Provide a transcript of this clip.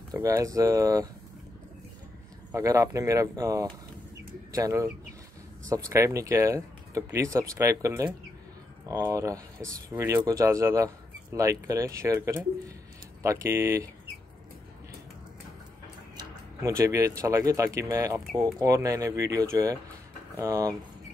तो गाइस अगर आपने मेरा चैनल सब्सक्राइब नहीं किया है तो प्लीज़ सब्सक्राइब कर लें और इस वीडियो को ज़्यादा से ज़्यादा लाइक करें, शेयर करें, ताकि मुझे भी अच्छा लगे, ताकि मैं आपको और नए नए वीडियो जो है।